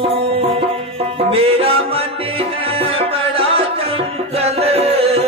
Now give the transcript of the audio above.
मेरा मन है बड़ा चंचल।